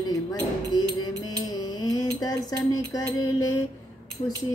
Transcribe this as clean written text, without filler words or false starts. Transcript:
मंदिर में, दर्शन कर ले उसी।